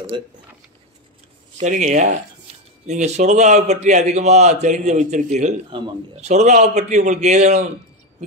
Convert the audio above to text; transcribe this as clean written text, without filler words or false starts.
சரிங்கய்யா, நீங்கள் சுரதாவை பற்றி அதிகமாக தெரிந்து வைத்திருக்கீர்கள். ஆமாங்க. சுரதாவை பற்றி உங்களுக்கு ஏதேனும்